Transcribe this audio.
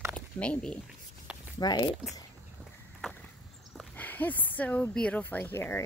Maybe, right? It's so beautiful here.